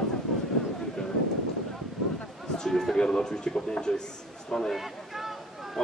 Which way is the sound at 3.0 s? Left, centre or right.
Centre.